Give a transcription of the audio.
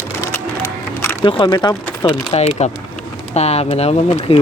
ทุกคนไม่ต้องสนใจกับ ตามันนะว่ามันคือ